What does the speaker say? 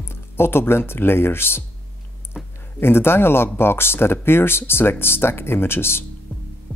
Autoblend Layers. In the dialog box that appears, select Stack Images.